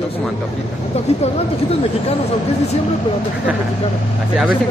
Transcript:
Son como antojitos. Antojitos, no antojitos mexicanos, aunque es diciembre, pero antojitos mexicanos. Así, a ver si